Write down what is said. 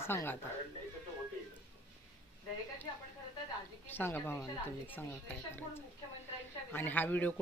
सांगा आता. सांगा भावानं, तुम्ही सांगा काय करायचं. आणि हा व्हिडिओ.